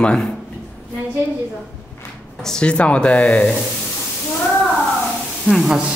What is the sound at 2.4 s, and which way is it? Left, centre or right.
Speech, centre.